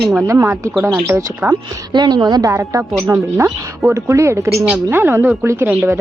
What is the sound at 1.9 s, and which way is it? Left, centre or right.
Speech, right.